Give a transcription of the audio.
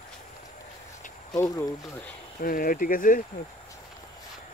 ও road. হ্যাঁ, ঠিক আছে।